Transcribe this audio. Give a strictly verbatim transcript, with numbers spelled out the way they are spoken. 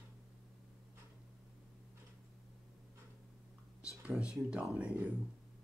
Suppress you, dominate you.